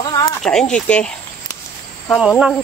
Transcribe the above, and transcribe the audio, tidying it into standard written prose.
Chả anh chị chị. Họ muốn nó.